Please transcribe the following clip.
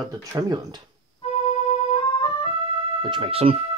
The tremulant, which makes them